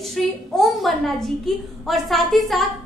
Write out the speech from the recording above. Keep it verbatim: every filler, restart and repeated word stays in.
श्री ओम बन्ना जी की और साथ ही साथ।